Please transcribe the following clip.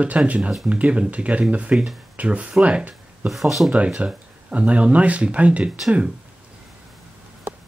Attention has been given to getting the feet to reflect the fossil data, and they are nicely painted too.